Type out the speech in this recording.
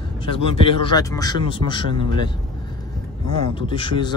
Сейчас будем перегружать в машину с машины, блядь. О, тут еще и